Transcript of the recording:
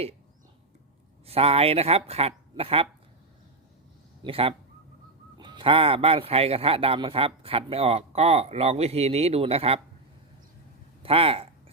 ทรายนะครับ ขัดนะครับ นี่ครับ ถ้าบ้านใครกระทะดำนะครับ ขัดไม่ออกก็ลองวิธีนี้ดูนะครับ ถ้า